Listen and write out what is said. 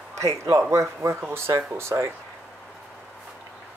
Like workable circle. So.